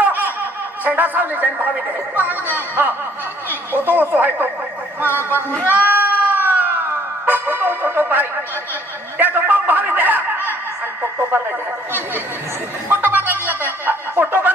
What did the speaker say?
सेंडा सावली जाईन भावी दे. हा. ओतो ओतो हाय तो. ओतो ओतो तो भाई. त्या टोपा भावी दे. आणि पोटो बंद. पोटो.